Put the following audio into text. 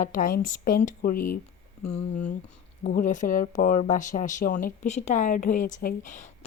Time spend করি। ঘুরে ফেরার পর বাসায় আসি অনেক বেশি টায়ার্ড হয়ে যাই।